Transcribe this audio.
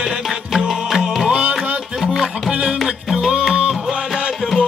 بالمكتوم، ولا تبوح بالمكتوم، ولا تبوح.